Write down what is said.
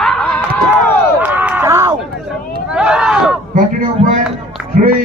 Continue point 3.